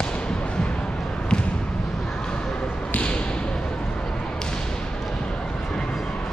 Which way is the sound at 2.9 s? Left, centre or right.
Left.